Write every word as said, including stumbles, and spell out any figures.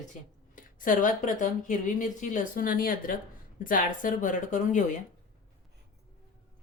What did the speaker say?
सर्वात प्रथम हिरवी मिरची, लसूण आणि अद्रक जाडसर भरड करून घेऊया.